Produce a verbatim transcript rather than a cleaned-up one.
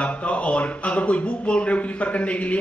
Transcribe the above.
आपका। और अगर कोई बुक बोल रहे हो प्रीफर करने के लिए।